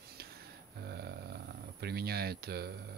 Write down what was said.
Применяет.